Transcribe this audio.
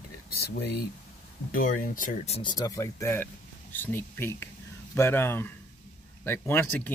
Suede door inserts and stuff like that. Sneak peek. But like once again.